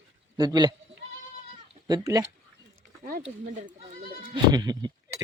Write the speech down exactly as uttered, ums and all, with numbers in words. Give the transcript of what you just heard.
દૂધ પી લે, દૂધ પી લે. હા, તો મર્ડર કરવા મર્ડર.